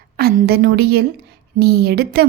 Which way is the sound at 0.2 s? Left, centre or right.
Right.